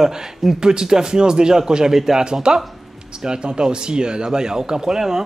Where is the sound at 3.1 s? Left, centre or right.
Right.